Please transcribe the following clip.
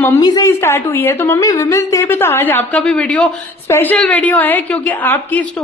Mummy से ही start हुई है। तो mummy, women's day पे तो आज आपका भी video special video है, क्योंकि आपकी।